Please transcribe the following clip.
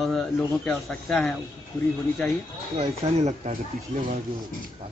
लोगों की आवश्यकता है वो पूरी होनी चाहिए। तो ऐसा नहीं लगता कि पिछले बार जो।